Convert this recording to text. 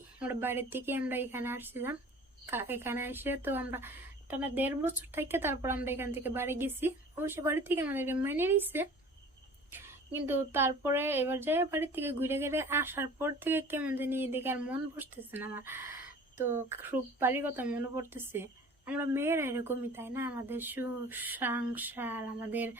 আমরা বাইরের থেকে আমরা এখানে আসছিলাম। এখানে এসে তো আমরা টানা 1.5 বছর থেকে তারপর আমরা এখান থেকে বাড়ি গেছি। অবশ্য বাড়ি থেকে আমাদেরকে মেনে নিছে, কিন্তু তারপরে এবার যাই বাড়ি থেকে ঘুরে ঘুরে আসার পর থেকে কেমন জানি এদিকে আর মন বসতেছে না আমার। তো খুব বাড়ির কথা মনে পড়তেছে। আমরা মেয়েরা এরকমই, তাই না? আমাদের সুখ সংসার, আমাদের।